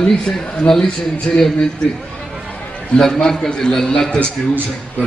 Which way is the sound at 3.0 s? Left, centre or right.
Centre.